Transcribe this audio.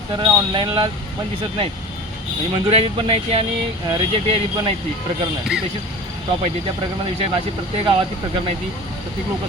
तर ऑनलाईनला पण दिसत नाहीत, म्हणजे मंजूर यादीत पण नाही ती आणि रिजेक्ट यादीत पण नाही ती प्रकरणं, ती तशीच टॉप आहे ती. त्या प्रकरणाचा विषय अशी प्रत्येक गावात ती प्रकरणं आहे ती प्रत्येक लोक.